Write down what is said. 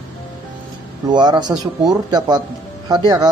Luar rasa syukur dapat hadiah.